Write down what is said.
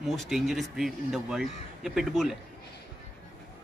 Most dangerous breed in the world, ये pitbull है।